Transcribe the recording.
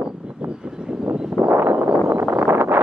(no speech)